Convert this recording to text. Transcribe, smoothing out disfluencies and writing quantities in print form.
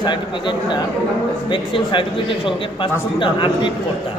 সার্টিফিকেটটা, ভ্যাকসিন সার্টিফিকেটের সঙ্গে পাসপোর্টটা আপডেট করতা।